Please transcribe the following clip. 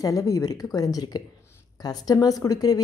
செலவு இவருக்கு குறைஞ்சிருக்கு. கஸ்டமர்ஸ் கொடுக்குற.